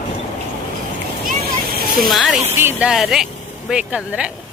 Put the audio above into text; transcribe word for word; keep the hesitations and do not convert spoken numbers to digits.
ಸುಮಾರು ಇಟ್ಟಿದ್ದಾರೆ, ಬೇಕಂದ್ರೆ.